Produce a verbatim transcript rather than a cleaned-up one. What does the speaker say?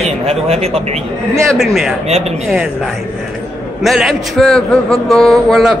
هذو هذه طبيعية. مية بالمية. مية بالمية. إيه الله يبارك. ما لعبتش في, في, في الضوء ولا.